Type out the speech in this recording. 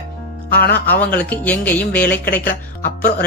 ஆனா அவங்களுக்கு எங்கேயும் வேலை கிடைக்கல. அப்புறம்.